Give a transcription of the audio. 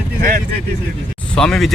Swami Vijay.